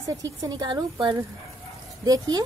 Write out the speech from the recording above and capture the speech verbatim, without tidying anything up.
इसे ठीक से निकालूं, पर देखिए।